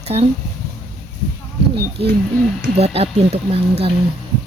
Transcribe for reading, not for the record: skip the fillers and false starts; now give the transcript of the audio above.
Kang lagi buat api untuk manggang.